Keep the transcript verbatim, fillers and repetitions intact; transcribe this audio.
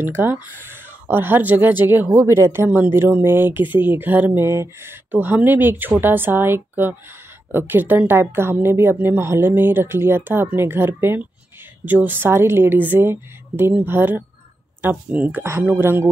का। और हर जगह जगह हो भी रहे थे, मंदिरों में, किसी के घर में। तो हमने भी एक छोटा सा एक कीर्तन टाइप का हमने भी अपने मोहल्ले में ही रख लिया था, अपने घर पे, जो सारी लेडीज़ें दिन भर अब हम लोग रंगोली।